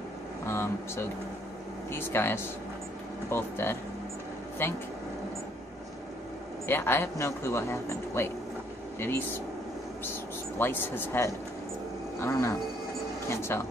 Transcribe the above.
So these guys are both dead, I think. Yeah, I have no clue what happened. Wait, did he splice his head? I don't know. Can't tell.